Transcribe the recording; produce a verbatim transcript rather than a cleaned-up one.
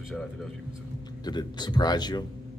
Shout out to those people too. Did it surprise you?